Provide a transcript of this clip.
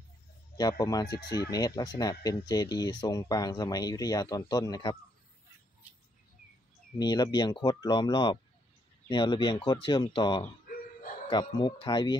ยาวประมาณ 14 เมตร ลักษณะเป็นเจดีย์ทรงปรางสมัยอยุธยาตอนต้นนะครับ มีระเบียงคดล้อมรอบ แนวระเบียงคดเชื่อมต่อกับมุขท้ายวิ